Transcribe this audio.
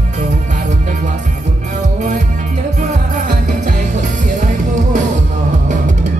โครงการุณนึกว่าสาบุญเอาไว้นึกว่าเห็นใจคนที่ไร้คู่นอน